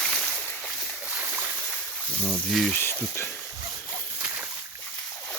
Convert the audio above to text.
Надіюсь, тут.